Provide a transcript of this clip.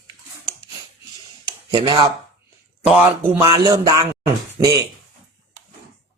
เห็นไหมครับ ตอนกุมารเริ่มดัง นี่